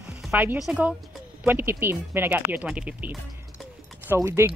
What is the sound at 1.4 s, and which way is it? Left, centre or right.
Speech, right.